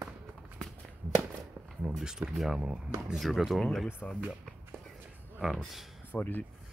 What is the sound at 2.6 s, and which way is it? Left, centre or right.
Speech, centre.